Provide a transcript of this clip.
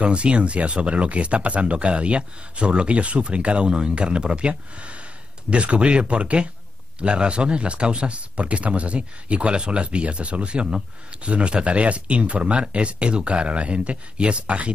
Conciencia sobre lo que está pasando cada día, sobre lo que ellos sufren cada uno en carne propia, descubrir el por qué, las razones, las causas, por qué estamos así y cuáles son las vías de solución, ¿no? Entonces nuestra tarea es informar, es educar a la gente y es agitar.